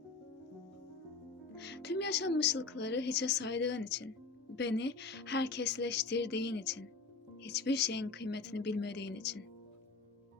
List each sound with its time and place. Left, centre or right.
1.5 s speech: left